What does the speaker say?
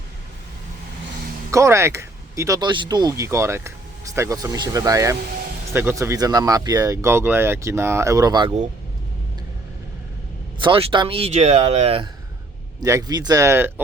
Korek! I to dość długi korek, z tego co mi się wydaje. Z tego co widzę na mapie Google, jak i na Eurowagu. Coś tam idzie, ale jak widzę.